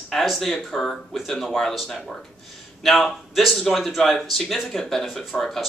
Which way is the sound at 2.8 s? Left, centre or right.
Centre.